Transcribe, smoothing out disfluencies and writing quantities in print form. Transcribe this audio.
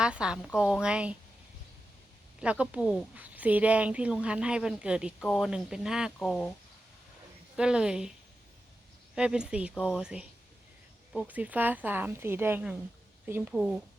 สามกอไง แล้วก็ปลูกสีแดงที่ลุงฮันให้วันเกิดอีกกอหนึ่งเป็นห้ากอ ก็เลย ไปเป็นสี่กอสิ ปลูกสีฟ้าสามสีแดงหนึ่งสีชมพู